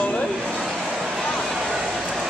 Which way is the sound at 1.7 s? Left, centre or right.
Centre.